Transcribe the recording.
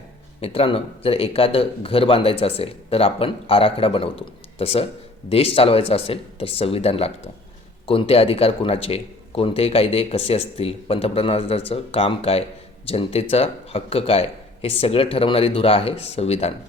मित्रांनो, जर एखादं घर बांधायचं असेल तर आपण आराखडा बनवतो, तसं देश चालवायचा असेल तर संविधान लागतं. कोणते अधिकार कुणाचे, कोणते कायदे कसे असतील, पंतप्रधानाचं काम काय, जनतेचा हक्क काय, हे सगळं ठरवणारी धुरा आहे संविधान.